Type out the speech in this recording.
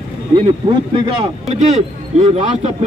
దీన్ని పూర్తిగా ఈ రాష్ట్ర.